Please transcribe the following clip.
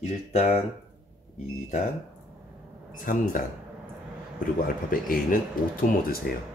1단, 2단, 3단, 그리고 알파벳 A는 auto mode세요.